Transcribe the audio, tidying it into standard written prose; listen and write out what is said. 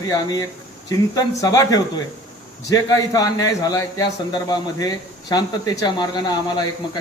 आम्ही एक चिंतन सभा ठेवतोय. जे काही इथं अन्याय झालाय त्या संदर्भामध्ये शांततेच्या मार्गाने आम्हाला एकमेकांशी.